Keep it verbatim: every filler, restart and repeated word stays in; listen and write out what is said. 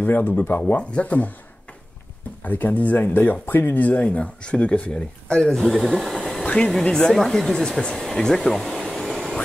Verre double paroi. Exactement. Avec un design. D'ailleurs, prix du design, je fais deux cafés, allez. Allez, vas-y. Deux cafés. Prix du design. C'est marqué deux espressi. Exactement.